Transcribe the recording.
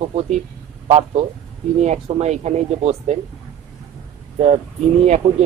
পার্থ, তিনি একসময় এখানেই যে বসতেন, তা তিনি এখন যে